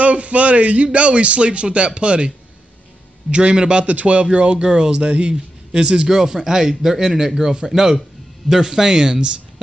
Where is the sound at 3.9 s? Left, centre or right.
Right.